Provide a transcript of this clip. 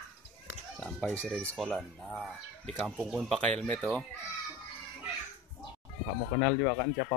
Sampai sudah di sekolah. Nah, di kampung pun pakai helmet oh. Kamu kenal juga kan siapa